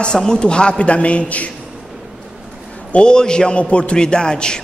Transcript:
Passa muito rapidamente. Hoje é uma oportunidade.